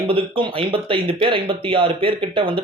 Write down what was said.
50க்கும் 55 பேர் 56 பேர் கிட்ட வந்து.